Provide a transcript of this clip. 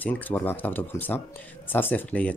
نكتبو 4 نحتفظو ب5، 9 في 0 اللي هي.